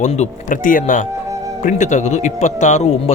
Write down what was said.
ಒಂದು ಪ್ರತಿಯನ್ನು ಪ್ರಿಂಟ್ ತೆಗೆದು 26/9.